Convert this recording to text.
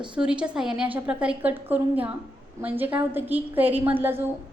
सुरीच्या साहाय्याने अशा प्रकारे कट करून घ्या. म्हणजे काय होतं की कैरीमधला जो